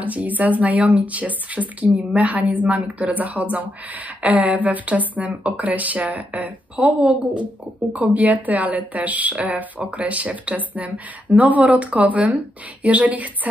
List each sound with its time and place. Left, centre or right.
0.0 s speech: right